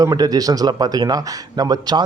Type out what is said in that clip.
Kilometre டிஸ்டன்ஸில் பார்த்தீங்கன்னா நம்ம.